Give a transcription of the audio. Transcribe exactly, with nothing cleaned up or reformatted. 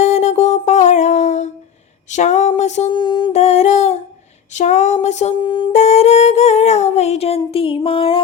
गोपाळा. श्याम सुंदर श्याम सुंदर गळा वैजंती माळा.